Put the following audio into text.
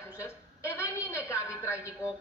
αίθουσες, δεν είναι κάτι τραγικό.